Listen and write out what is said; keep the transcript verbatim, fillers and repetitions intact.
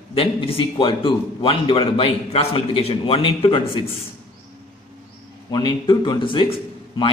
Then which is equal to one divided by cross multiplication one into twenty-six. one into twenty-six.